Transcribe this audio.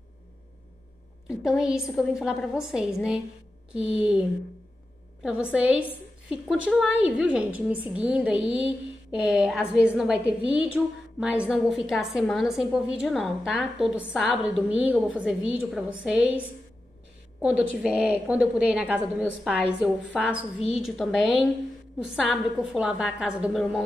Então é isso que eu vim falar pra vocês, né? Que pra vocês continuar aí, viu, gente? Me seguindo aí. Às vezes não vai ter vídeo, mas não vou ficar a semana sem pôr vídeo não, tá? Todo sábado e domingo eu vou fazer vídeo pra vocês. Quando eu puder ir na casa dos meus pais, eu faço vídeo também. No sábado que eu for lavar a casa do meu irmão,